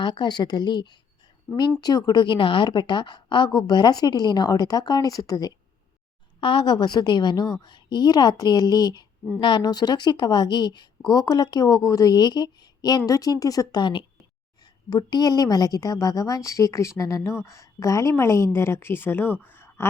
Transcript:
ಆಕಾಶದಲ್ಲಿ ಮಿಂಚು ಗುಡುಗಿನ ಆರ್ಭಟ ಹಾಗೂ ಭರಸಿಡಿಲಿನ ಹೊಡೆತ ಕಾಣಿಸುತ್ತದೆ. ಆಗ ವಸುದೇವನು, ಈ ರಾತ್ರಿಯಲ್ಲಿ ನಾನು ಸುರಕ್ಷಿತವಾಗಿ ಗೋಕುಲಕ್ಕೆ ಹೋಗುವುದು ಹೇಗೆ ಎಂದು ಚಿಂತಿಸುತ್ತಾನೆ. ಬುಟ್ಟಿಯಲ್ಲಿ ಮಲಗಿದ ಭಗವಾನ್ ಶ್ರೀಕೃಷ್ಣನನ್ನು ಗಾಳಿ ಮಳೆಯಿಂದ ರಕ್ಷಿಸಲು.